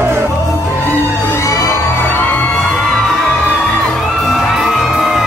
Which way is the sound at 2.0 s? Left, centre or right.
Left.